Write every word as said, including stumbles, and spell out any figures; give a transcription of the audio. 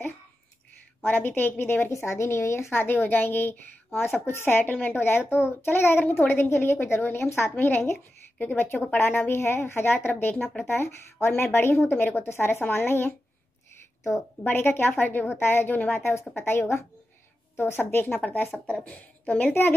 और अभी तो एक भी देवर की शादी नहीं हुई है, शादी हो जाएंगी और सब कुछ सेटलमेंट हो जाएगा तो चले जाया करेंगे थोड़े दिन के लिए, कोई ज़रूरी नहीं, हम साथ में ही रहेंगे क्योंकि बच्चों को पढ़ाना भी है, हज़ार तरफ देखना पड़ता है। और मैं बड़ी हूँ तो मेरे को तो सारा संभालना ही है, तो बड़े का क्या फ़र्ज होता है, जो निभाता है उसको पता ही होगा, तो सब देखना पड़ता है सब तरफ। तो मिलते हैं अगले।